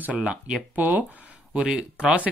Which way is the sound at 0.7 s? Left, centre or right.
Right.